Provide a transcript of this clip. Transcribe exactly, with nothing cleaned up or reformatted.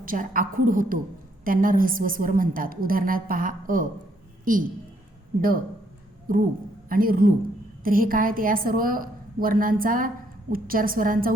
उच्चार आखूड होतो त्यांना ऱ्हस्व स्वर म्हणतात. उदाहरणार्थ पहा, अ, ई, ड, ऋ आणि ऋ. तर हे काय, या सर्व वर्णांचा उच्चार, स्वरांचा.